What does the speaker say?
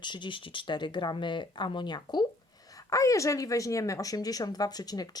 34 gramy amoniaku. A jeżeli weźmiemy 82,3